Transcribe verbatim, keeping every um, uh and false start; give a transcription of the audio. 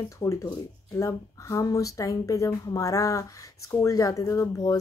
थोड़ी थोड़ी, मतलब हम उस टाइम पे जब हमारा स्कूल जाते थे तो बहुत।